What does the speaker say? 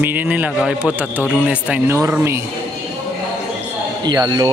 Miren el agave potatorum, está enorme. Y al